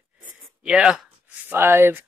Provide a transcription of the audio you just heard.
Yeah, 5.